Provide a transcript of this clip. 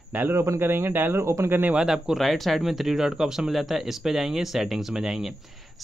Dialer open करेंगे। Dialer open करने के बाद आपको राइट साइड में 3 डॉट का ऑप्शन मिल जाता है, इस पर जाएंगे, सेटिंग्स में जाएंगे।